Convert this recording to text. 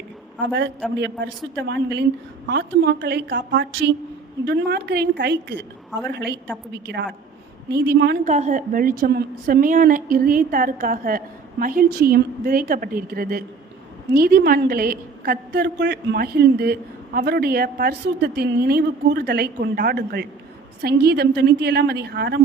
அவர் தம்முடைய பரிசுத்தவான்களின் ஆத்துமாக்களை காப்பாற்றி துன்மார்க்கரின் கைக்கு அவர்களை தப்புவிக்கிறார். நீதிமானுக்காக வெளிச்சமும் செம்மையான இருதயத்தாருக்காக மகிழ்ச்சியும் விதைக்கப்பட்டிருக்கிறது. நீதிமான்களே, கர்த்தருக்குள் மகிழ்ந்து அவருடைய பரிசுத்தத்தின் நினைவு கூறுதலை கொண்டாடுங்கள். சங்கீதம் 97ஆம் அதிகாரம்.